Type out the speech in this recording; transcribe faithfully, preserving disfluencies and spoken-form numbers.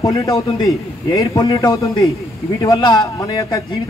Pollute అవుతుంది, air pollute అవుతుంది. వీటి వల్ల మన యొక్క జీవిత.